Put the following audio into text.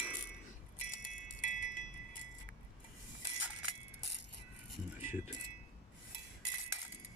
Значит.